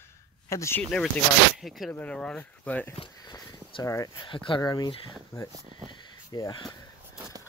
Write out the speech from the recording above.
Had the sheet and everything on it. It could have been a runner, but it's alright. A cutter, I mean. But yeah.